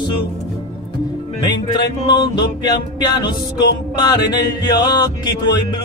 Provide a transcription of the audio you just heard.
Su, mentre il mondo pian piano scompare negli occhi tuoi blu.